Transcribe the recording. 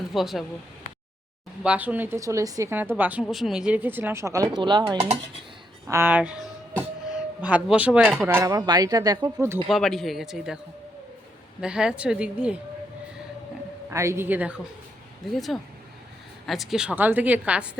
বসাবো। বাসন নিতে চলে এসেছি। এখানে তো বাসন কোসন মেজে রেখেছিলাম, সকালে তোলা হয়নি। আর ভাত বসাবো এখন। আর আমার বাড়িটা দেখো পুরো ধোপা বাড়ি হয়ে গেছে, এই দেখো দেখা যাচ্ছে ওই দিক দিয়ে, আর এইদিকে দেখো, দেখেছো? আজকে সকাল থেকে কাজ।